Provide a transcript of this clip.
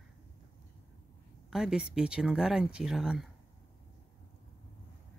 Обеспечен, гарантирован.